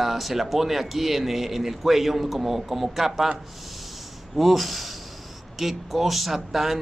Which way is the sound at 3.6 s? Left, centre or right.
Centre.